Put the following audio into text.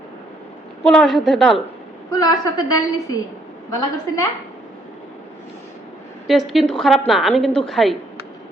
পোলাওয়ের সাথে ডাল। পোলাওর সাথে ডাল নিছি, ভালো করছি না? টেস্ট কিন্তু খারাপ না, আমি কিন্তু খাই।